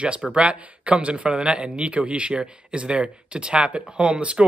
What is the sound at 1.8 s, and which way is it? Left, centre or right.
Speech, right.